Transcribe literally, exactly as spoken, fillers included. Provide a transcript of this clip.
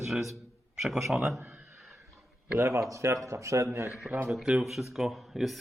Że jest przekoszone. Lewa ćwiartka przednia, prawy tył, wszystko jest.